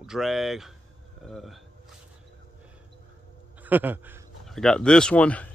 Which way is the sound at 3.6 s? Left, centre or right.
Centre.